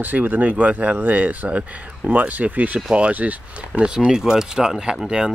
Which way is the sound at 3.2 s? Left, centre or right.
Right.